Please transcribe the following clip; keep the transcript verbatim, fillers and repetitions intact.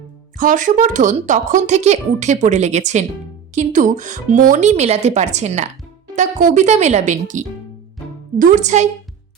হর্ষবর্ধন তখন থেকে উঠে পড়ে লেগেছেন, কিন্তু মনই মেলাতে পারছেন না। তা কবিতা মেলাবেন কি? দূর ছাই।